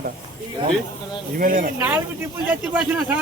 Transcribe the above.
నాలుగు టిప్పులు తెచ్చిపోసిన సార్.